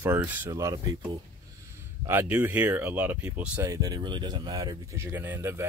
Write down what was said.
First, a lot of people, I do hear a lot of people say that it really doesn't matter because you're going to end up